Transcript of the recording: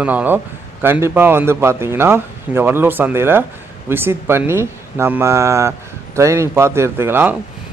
கண்டிப்பாக வந்து பார்த்தீங்கன்னா இங்கே வடலூர் சந்தையில் விசிட் பண்ணி நம்ம ட்ரைனிங் பார்த்து எடுத்துக்கலாம்.